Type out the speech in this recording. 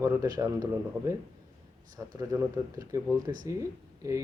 আবারও দেশে আন্দোলন হবে। ছাত্র জনতাদেরকে বলতেছি, এই।